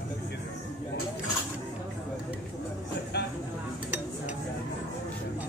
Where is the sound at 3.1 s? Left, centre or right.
Left.